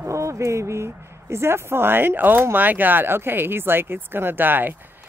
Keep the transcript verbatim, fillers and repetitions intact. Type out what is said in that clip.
Oh, baby. Is that fun? Oh my God. Okay, he's like, it's gonna die.